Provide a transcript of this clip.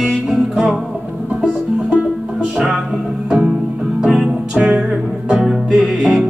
Seagulls will shine and turn a big.